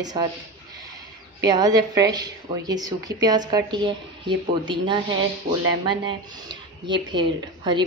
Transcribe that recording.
साथ प्याज है फ्रेश और ये सूखी प्याज काटी है, ये पुदीना है, वो लेमन है, ये फिर हरी।